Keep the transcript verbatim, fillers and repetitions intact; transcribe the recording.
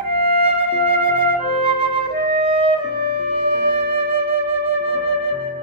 (no speech)